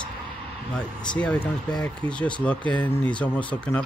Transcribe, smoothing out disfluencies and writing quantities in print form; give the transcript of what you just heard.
But see how he comes back? He's just looking. He's almost looking up.